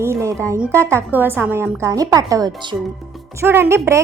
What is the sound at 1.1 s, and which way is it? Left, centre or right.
Speech, right.